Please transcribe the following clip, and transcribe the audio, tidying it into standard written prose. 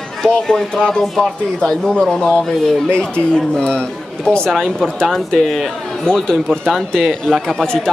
Poco entrato in partita il numero 9 dell'A-Team. Qui sarà importante, molto importante, la capacità.